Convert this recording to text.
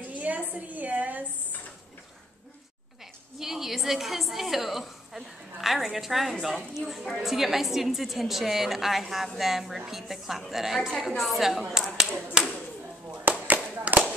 Yes, yes. Okay. You use a kazoo. I ring a triangle. To get my students' attention, I have them repeat the clap that I do. So.